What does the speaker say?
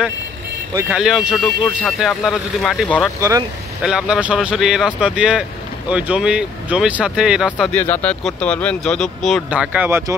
ওই খালি অংশটুকুর সাথে আপনারা যদি মাটি ভরাট করেন তাহলে আপনারা সরাসরি এই রাস্তা দিয়ে ওই জমির সাথে এই রাস্তা দিয়ে যাতায়াত করতে পারবেন। জয়দেবপুর, ঢাকা বা।